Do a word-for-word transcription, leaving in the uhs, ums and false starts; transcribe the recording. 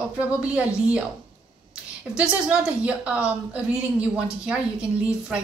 Or probably a Leo. If this is not the um, reading you want to hear, you can leave right.